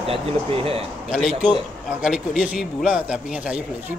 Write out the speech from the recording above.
Janji lebih eh. Kalau ikut dia 1,000 lah, tapi dengan saya fleksibel.